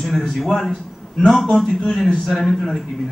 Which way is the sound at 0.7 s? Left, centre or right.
Centre.